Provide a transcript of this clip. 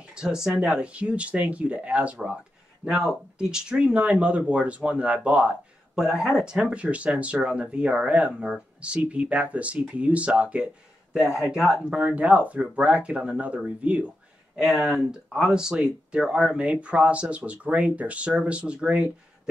To send out a huge thank you to ASRock. Now, the Extreme 9 motherboard is one that I bought, but I had a temperature sensor on the VRM, or back of the CPU socket, that had gotten burned out through a bracket on another review. And honestly, their RMA process was great. Their service was great.